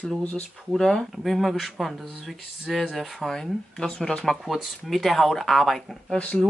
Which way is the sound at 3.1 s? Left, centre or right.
Centre.